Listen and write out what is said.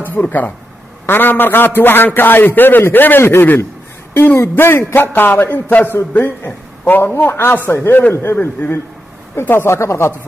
Furi karaa. Anaa markhaati waxaan ka ahay hebel hebel hebel inuu dayn ka qaaday intaasoo dayn ah oo nuucaasa hebel hebel hebel, intaasaa ka markhaati.